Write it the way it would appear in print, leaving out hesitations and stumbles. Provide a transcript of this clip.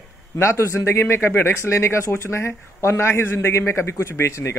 ना तो ज़िंदगी में कभी रिस्क लेने का सोचना है और ना ही ज़िंदगी में कभी कुछ बेचने का।